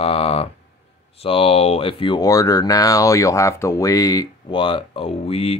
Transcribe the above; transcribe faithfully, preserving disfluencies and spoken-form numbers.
Uh, so if you order now, you'll have to wait, what, a week?